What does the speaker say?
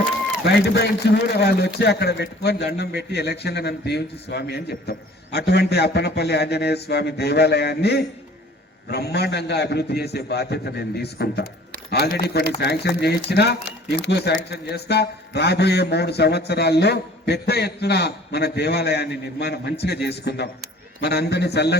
బయట బయట కూడా వాళ్ళు వచ్చి అక్కడ పెట్టుకొని దండం పెట్టి ఎలక్షన్లో నన్ను దీవించు స్వామి అని చెప్తాం. అటువంటి అప్పనపల్లి ఆంజనేయ స్వామి దేవాలయాన్ని బ్రహ్మాండంగా అభివృద్ధి చేసే బాధ్యత నేను తీసుకుంటా. ఆల్రెడీ కొన్ని శాంక్షన్ చేయించినా ఇంకో శాంక్షన్ చేస్తా. రాబోయే 3 సంవత్సరాల్లో పెద్ద ఎత్తున మన దేవాలయాన్ని నిర్మాణం మంచిగా చేసుకుందాం. మన అందరినీ చల్ల.